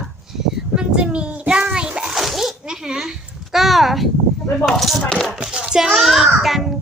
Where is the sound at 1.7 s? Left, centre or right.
Centre.